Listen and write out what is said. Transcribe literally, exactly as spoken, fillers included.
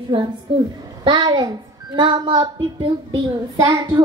From school. Parents, no more people being sent home.